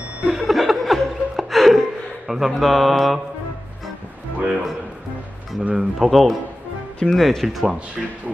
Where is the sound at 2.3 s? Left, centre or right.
Centre.